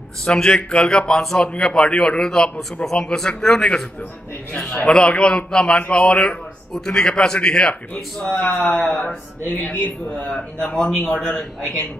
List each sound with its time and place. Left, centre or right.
0.2 s a man's voice: centre
4.6 s a man's voice: left
7.9 s a man's voice: left